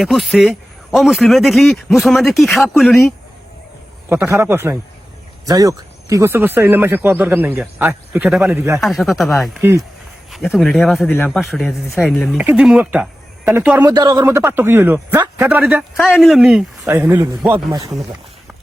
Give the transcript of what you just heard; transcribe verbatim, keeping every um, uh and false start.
করছে ও মুসলিমরা দেখলি মুসলমানদের কি খারাপ কইল নি? কথা খারাপ কস নাই। যাই হোক, কি করছে করছে এলে মাসে করার দরকার নাই গিয়া। আয়, তুই খেতে পানি দিবি, আয়। আর একটা কথা ভাই। কি? এতগুলো টাকা বাঁচা দিলাম, পাঁচশো টাকা যদি চাই নিলাম নি। একে দিমু একটা, তাহলে তোর মধ্যে আর ওর মধ্যে পার্থক্য কি হইলো? যা খেতে পানি দে। চাই নিলাম নি। তাই নিল বদমাস কোনো।